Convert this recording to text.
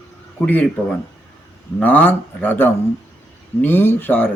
குடியிருப்பவன். நான் ரதம், நீ சாரதி.